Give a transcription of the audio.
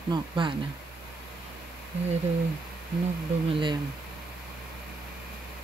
นอกบ้านนะ ไปดูนกดูแมลง